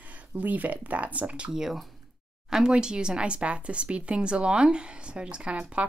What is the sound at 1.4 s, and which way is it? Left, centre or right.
Speech, centre.